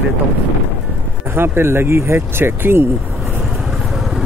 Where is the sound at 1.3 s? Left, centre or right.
Right.